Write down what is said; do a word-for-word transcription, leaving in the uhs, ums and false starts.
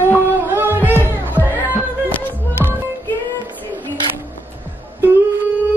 Whatever this world can give to you.